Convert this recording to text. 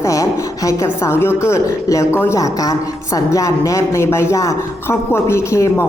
แสนให้กับสาวโยเกิร์ตแล้วก็หย่ากันสัญญาแนบในใบหย่าครอบครัวพีเคมอง